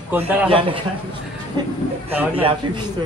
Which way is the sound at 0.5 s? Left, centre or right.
Centre.